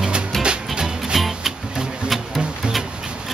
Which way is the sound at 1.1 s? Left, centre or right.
Centre.